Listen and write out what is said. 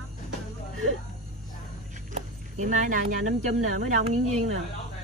Ngày mai nè, nhà Năm Chum nè, mới đông nhân viên nè.